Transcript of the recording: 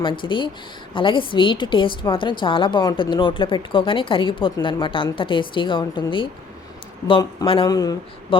మంచిది. అలాగే sweet taste మాత్రం చాలా బాగుంటుంది. నోట్లో పెట్టుకోగానే కరిగిపోతుంది అనమాట, అంత టేస్టీగా ఉంటుంది. మనం.